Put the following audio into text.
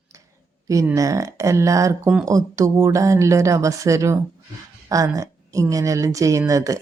പിന്നെ എല്ലാവർക്കും ഒത്തുകൂടാനുള്ളൊരവസരവും ആണ് ഇങ്ങനെയെല്ലാം ചെയ്യുന്നത്.